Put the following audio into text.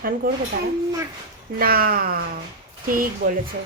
স্নান করবে তারা? না, ঠিক বলেছো।